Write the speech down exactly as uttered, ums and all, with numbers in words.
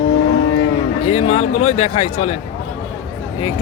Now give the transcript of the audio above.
এই মালগুলোই দেখাই, চলেন একটু।